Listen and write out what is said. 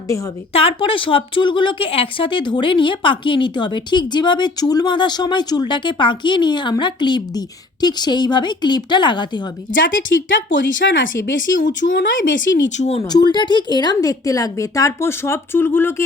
হবে। তারপরে সব চুলগুলোকে একসাথে ধরে নিয়ে পাকিয়ে নিতে হবে। ঠিক যেভাবে চুল বাঁধার সময় চুলটাকে পাকিয়ে নিয়ে আমরা ক্লিপ দিই, ঠিক সেইভাবেই ক্লিপটা লাগাতে হবে, যাতে ঠিকঠাক পজিশন আসে, বেশি উঁচুও নয় বেশি নিচুও নয়। চুলটা ঠিক এরম দেখতে লাগবে। তারপর সব চুলগুলোকে